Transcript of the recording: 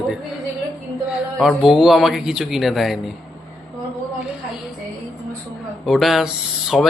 যেগুলো কিনতে ভালো। আমার বউ আমাকে কিছু কিনে দেয়নি। তোমার বউ তোমাকে খাইয়েছে, এই তোমার সৌভাগ্য। ওটা সবাই।